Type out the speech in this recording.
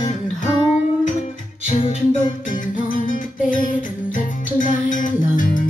And home, children broken on the bed and left to lie alone.